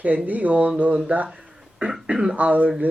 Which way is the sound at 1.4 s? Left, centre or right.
Right.